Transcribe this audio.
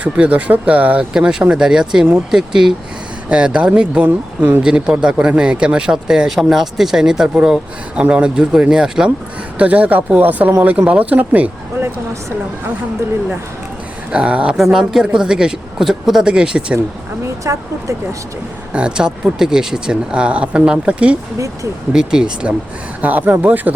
সুপ্রিয় দর্শক, ক্যামেরার সামনে দাঁড়িয়ে আছে এই মুহূর্তে একটি ধার্মিক বোন, যিনি পর্দা করেন, ক্যামেরার সাথে সামনে আসতে চাইনি, তারপরেও আমরা অনেক জোর করে নিয়ে আসলাম। তো যাই হোক আপু, আসসালামু আলাইকুম, ভালো আছেন আপনি? ওয়ালাইকুম আসসালাম, আলহামদুলিল্লাহ। আপনার নাম কি আর কোথা থেকে এসেছেন? আমি চাঁদপুর থেকে আসছি। চাঁদপুর থেকে এসেছেন। আপনার নামটা কি? বিথি। বিথি ইসলাম। আপনার বয়স কত?